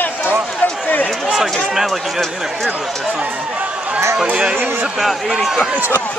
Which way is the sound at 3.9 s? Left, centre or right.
Right.